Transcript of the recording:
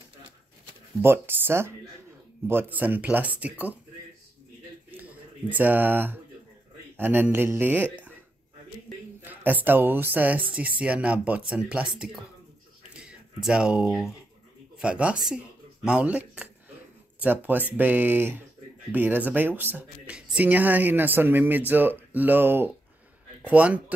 Botsa, botsan plåstiko. Ya annai lili'e', esta hu usa este siha na botsan plåstiko. Ya hu fa'gåsi maolek, ya pues bai bira ya bai usa. Siña ha' hinasson-miyu yu' lao kuånto